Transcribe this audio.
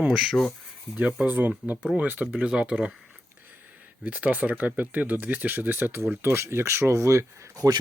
Що діапазон напруги стабілізатора від 145 до 260 вольт. Тож, якщо ви хочете